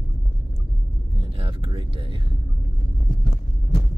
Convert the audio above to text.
And have a great day.